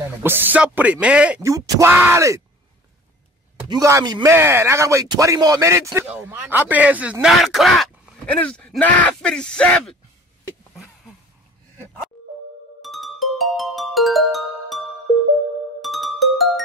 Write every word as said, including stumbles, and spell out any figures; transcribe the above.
What's up with it, man? You twilin'. You got me mad. I gotta wait twenty more minutes. Yo, I've been here since nine o'clock, and it's nine fifty-seven.